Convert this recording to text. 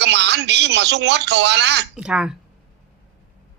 ก็มาหันดีมาสุงวัดเขาว่านะ ค่ะ